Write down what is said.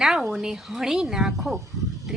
સેનાઓને હણી નાખો.